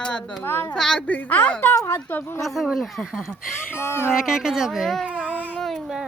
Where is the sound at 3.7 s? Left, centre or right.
Left.